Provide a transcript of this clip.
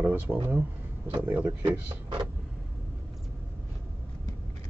As well now? Was that in the other case?